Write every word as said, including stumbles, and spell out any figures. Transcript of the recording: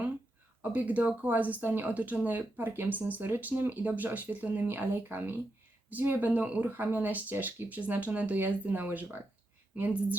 Obiekt dookoła zostanie otoczony parkiem sensorycznym i dobrze oświetlonymi alejkami. W zimie będą uruchamiane ścieżki przeznaczone do jazdy na łyżwach. Między